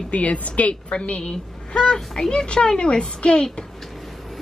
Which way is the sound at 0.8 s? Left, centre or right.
Left.